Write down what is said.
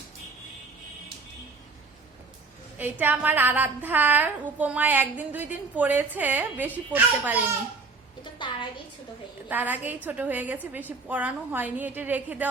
এইটা আমার আরাধ্যার উপমা, একদিন দুই দিন পড়েছে, বেশি পড়তে পারেনি। এটা তার আগেই ছোট হয়ে গেছে। তার আগেই ছোট হয়ে গেছে, বেশি পড়ানো হয়নি। এটা রেখে দেওয়া।